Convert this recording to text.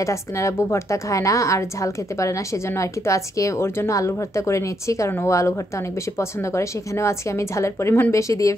তাসকিনার আব্বু ভর্তা খায় না আর ঝাল খেতে পারে না, সেজন্য আর কি। তো আজকে ওর জন্য আলু ভর্তা করে নিচ্ছি, কারণ ও আলু ভর্তা অনেক বেশি পছন্দ করে। সেখানেও আজকে আমি ঝালের পরিমাণ বেশি দিয়ে